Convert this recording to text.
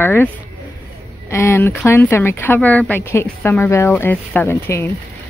And Cleanse and Recover by Kate Somerville is $17.